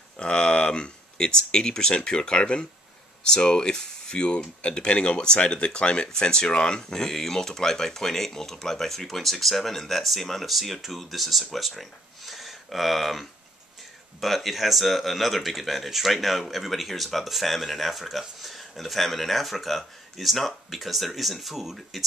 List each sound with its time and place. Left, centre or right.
0.2 s speech: centre